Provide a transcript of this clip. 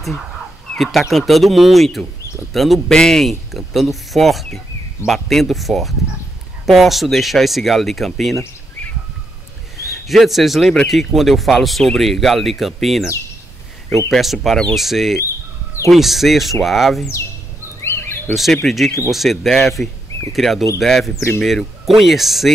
Que está cantando muito, cantando bem, cantando forte, batendo forte. Posso deixar esse galo de Campina? Gente, vocês lembram aqui quando eu falo sobre galo de Campina, eu peço para você conhecer sua ave. Eu sempre digo que você deve, o criador deve primeiro conhecer.